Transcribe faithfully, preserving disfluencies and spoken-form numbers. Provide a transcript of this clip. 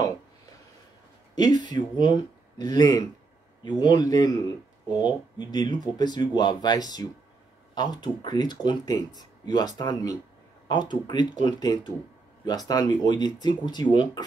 If you wan learn, you wan learn o, or you dey look for person wey go advise you how to create content, you understand me? How to create content o, you understand me? Or you dey think wetin you wan.